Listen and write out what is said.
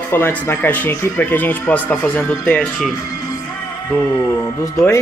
Alto-falantes na caixinha aqui para que a gente possa estar fazendo o teste dos dois.